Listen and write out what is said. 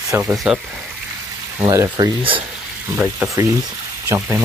Fill this up, let it freeze, break the freeze, jump in.